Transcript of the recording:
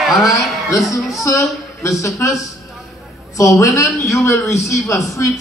All right, listen, sir, Mr. Chris. For winning, you will receive a free